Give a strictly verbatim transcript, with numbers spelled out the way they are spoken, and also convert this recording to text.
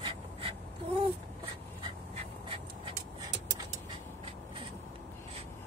(no speech)